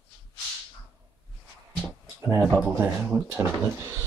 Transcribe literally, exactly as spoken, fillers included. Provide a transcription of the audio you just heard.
An air bubble there, I won't tell her that.